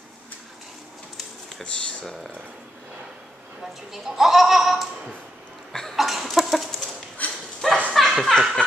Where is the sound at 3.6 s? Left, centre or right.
Centre.